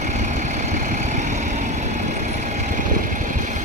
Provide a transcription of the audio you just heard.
(no speech)